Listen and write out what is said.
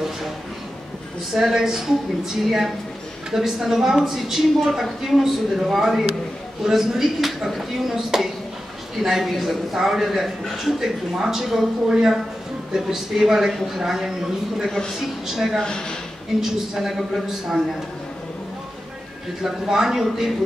Vselej s skupnim ciljem, da bi stanovalci čim bolj aktivno sodelovali v raznolikih aktivnostih, ki naj bi jih zagotavljale občutek domačega okolja ter prispevale k ohranjanju njihovega psihičnega in čustvenega blagostanja. Pri tlakovanju te